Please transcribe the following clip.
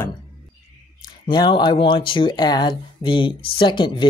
Now I want to add the second video.